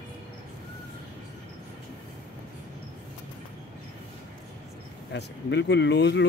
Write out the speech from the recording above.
ऐसे बिल्कुल लूज।